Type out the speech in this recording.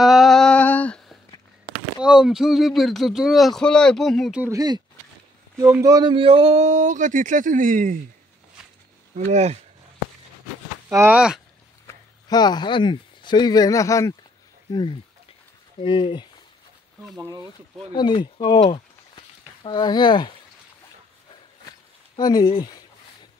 A awm chhung chu bir tur tur a khawlai pawh hmuh tur hi i awm dawn ami aw ka ti tlat a ni. Awle a kha an sawi ve na khan ih ani aw enge ani.